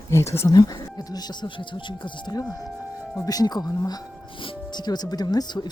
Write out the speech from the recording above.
Я йду за ним. Я дуже щаслива, що я цього чоловіка зустріла, бо більше нікого нема. Тільки оце будівництво і.